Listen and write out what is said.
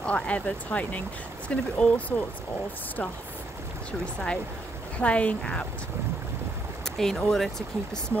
Are ever tightening. There's going to be all sorts of stuff, shall we say, playing out in order to keep a small